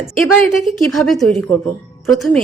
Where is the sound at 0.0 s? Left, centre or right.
Centre.